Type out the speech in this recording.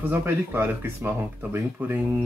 Vou fazer uma pele clara com esse marrom aqui também, porém